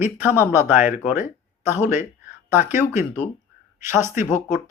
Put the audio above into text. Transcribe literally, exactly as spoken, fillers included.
মিথ্যা মামলা দায়ের করে, তাহলে তাকেও কিন্তু শাস্তি ভোগ করতে।